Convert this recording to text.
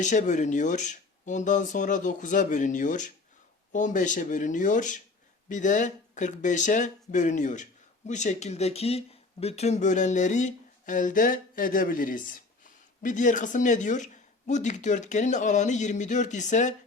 5'e bölünüyor. Ondan sonra 9'a bölünüyor. 15'e bölünüyor. Bir de 45'e bölünüyor. Bu şekildeki bütün bölenleri elde edebiliriz. Bir diğer kısım ne diyor? Bu dikdörtgenin alanı 24 ise